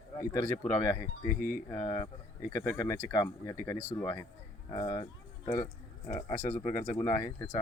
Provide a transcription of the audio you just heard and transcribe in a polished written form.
इतर जे पुरावे आहे तेही एकत्र करण्याचे काम या ठिकाणी सुरू आहे. तर अशा जो प्रकारचा गुन्हा आहे त्याचा.